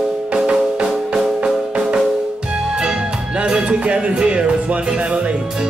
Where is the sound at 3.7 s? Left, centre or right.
Right.